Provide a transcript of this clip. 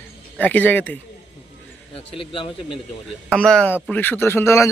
একই জায়গাতেই। হ্যাঁ, ছেলে গ্রাম হচ্ছে মেন্দে ডুমুরিয়া। আমরা পুলিশ সূত্রে শুনতে পেলাম।